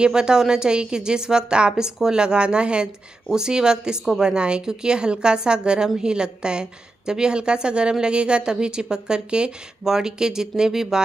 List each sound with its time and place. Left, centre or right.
0.0 s a woman's voice: centre